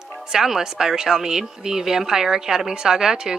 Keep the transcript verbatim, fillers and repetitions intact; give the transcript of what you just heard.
Soundless by Richelle Mead, the Vampire Academy Saga to